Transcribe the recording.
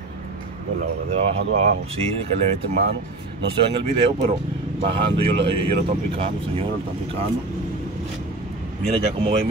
Bueno, el aguacate va bajando abajo, sí, que le mete mano. No se ve en el video, pero bajando, ellos lo están picando, señores, lo están picando. Mira ya como ven.